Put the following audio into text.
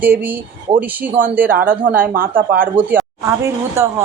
দেবী ও ঋষিগণদের আরাধনায় মাতা পার্বতী আবির্ভূতা হন।